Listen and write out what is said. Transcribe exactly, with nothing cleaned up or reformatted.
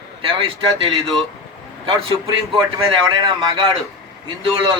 టెర్రరిస్టా తెలీదు. కాబట్టి సుప్రీంకోర్టు మీద ఎవడైనా మగాడు హిందువులో.